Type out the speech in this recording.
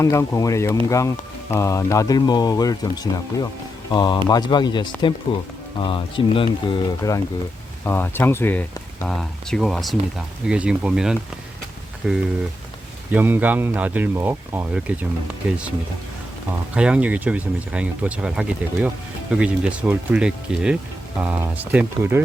한강공원의 염강 나들목을 좀 지났고요. 마지막 이제 스탬프 찝는 그런 장소에 지금 왔습니다. 여기 지금 보면은 그 염강 나들목 이렇게 좀 되어 있습니다. 가양역이 좀 있으면 이제 가양역 도착을 하게 되고요. 여기 지금 이제 서울 둘레길 스탬프를.